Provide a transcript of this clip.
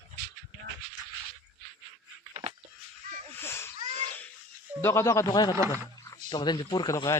दोका, दोका, दोका, दोका. दोका, त्यांचे पोरकं दोका.